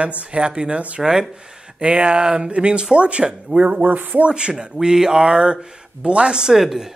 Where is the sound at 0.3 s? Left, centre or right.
Right.